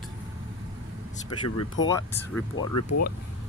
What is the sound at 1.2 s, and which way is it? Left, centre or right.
Speech, left.